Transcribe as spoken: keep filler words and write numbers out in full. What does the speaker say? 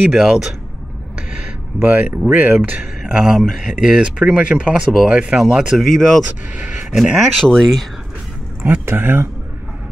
V-belt, but ribbed um, is pretty much impossible. I found lots of V-belts, and actually, what the hell?